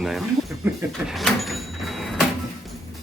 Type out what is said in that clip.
나요?